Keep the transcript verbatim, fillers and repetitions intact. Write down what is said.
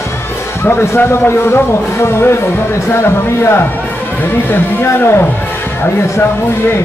¿Dónde está los mayordomos? Que no lo vemos. ¿Dónde está la familia Benítez Miñano? Ahí está, muy bien.